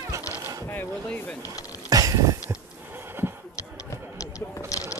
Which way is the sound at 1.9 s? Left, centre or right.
Right.